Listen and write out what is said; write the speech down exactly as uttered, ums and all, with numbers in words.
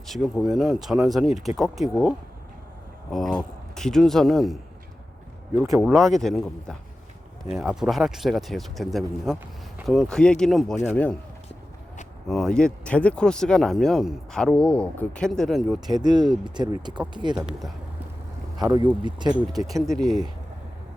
지금 보면은 전환선이 이렇게 꺾이고 어, 기준선은 이렇게 올라가게 되는 겁니다. 예, 앞으로 하락 추세가 계속 된다면요. 그러면 그 얘기는 뭐냐면 어, 이게 데드 크로스가 나면 바로 그 캔들은 요 데드 밑으로 이렇게 꺾이게 됩니다. 바로 요 밑으로 이렇게 캔들이.